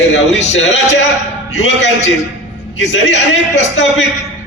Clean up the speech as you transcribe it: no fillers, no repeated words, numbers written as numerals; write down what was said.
राहुरी शहराच्या युवकांचे की जरी अनेक प्रस्थापित.